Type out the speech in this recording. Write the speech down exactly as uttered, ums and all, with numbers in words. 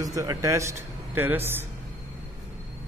This is the attached terrace.